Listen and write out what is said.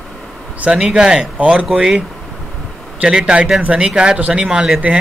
सनी का है। और कोई? चलिए टाइटन सनी का है तो सनी मान लेते हैं।